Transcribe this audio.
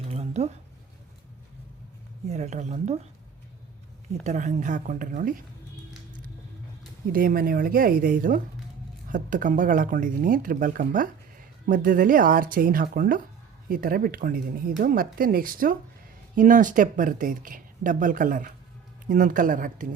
ಒಂದು, ಎರಡರಲ್ಲೊಂದು, ಈ ಥರ ಹಂಗೆ ಹಾಕ್ಕೊಂಡ್ರೆ ನೋಡಿ, ಇದೇ ಮನೆಯೊಳಗೆ ಐದೈದು 10 ಕಂಬಗಳು ಹಾಕ್ಕೊಂಡಿದ್ದೀನಿ, ತ್ರಿಬಲ್ ಕಂಬ. ಮಧ್ಯದಲ್ಲಿ 6 ಚೈನ್ ಹಾಕ್ಕೊಂಡು ಈ ಥರ ಬಿಟ್ಕೊಂಡಿದ್ದೀನಿ. ಇದು ಮತ್ತೆ ನೆಕ್ಸ್ಟು ಇನ್ನೊಂದು ಸ್ಟೆಪ್ ಬರುತ್ತೆ. ಇದಕ್ಕೆ ಡಬ್ಬಲ್ ಕಲರ್, ಇನ್ನೊಂದು ಕಲರ್ ಹಾಕ್ತೀನಿ.